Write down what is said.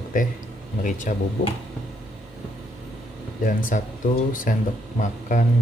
Teh merica bubuk dan 1 sendok makan.